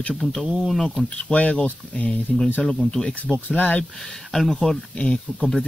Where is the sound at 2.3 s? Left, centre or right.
Centre.